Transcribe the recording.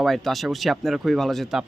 সবাই তো আশা করছি আপনারা খুবই ভালো আছেন। তো।